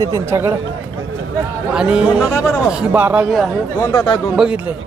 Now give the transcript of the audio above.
त्यांच्याकडं आणि ही 12वी आहे. बघितले.